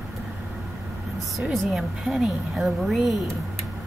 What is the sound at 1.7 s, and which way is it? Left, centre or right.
Speech, centre.